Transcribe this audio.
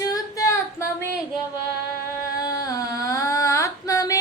పరిశుద్ధాత్మ మేఘవా, ఆత్మ.